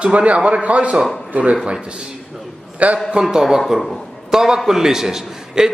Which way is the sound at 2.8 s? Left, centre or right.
Right.